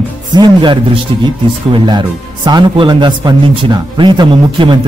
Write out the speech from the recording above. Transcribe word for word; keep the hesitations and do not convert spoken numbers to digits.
CM గారి దృష్టికి తీసుకువెళ్లారు. సానుకూలంగా స్పందించిన ప్రీతమ ముఖ్యమంత్రి.